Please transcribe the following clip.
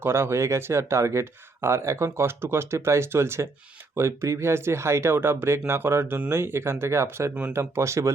করা হয়ে গেছে আর টার্গেট। আর এখন কস্ট টু কস্টে প্রাইস চলছে। ওই প্রিভিয়াস যে হাইটা, ওটা ব্রেক না করার জন্যই এখান থেকে upside momentum possible.